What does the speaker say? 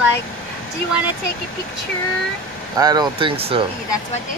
Like, do you want to take a picture? I don't think so. That's what they